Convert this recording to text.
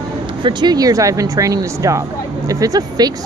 For 2 years I've been training this dog. If it's a fake